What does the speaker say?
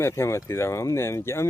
Famous થઈ જાવ, અમને એમ કે અમે.